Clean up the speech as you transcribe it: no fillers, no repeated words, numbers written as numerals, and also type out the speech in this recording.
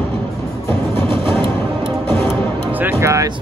That's it, guys.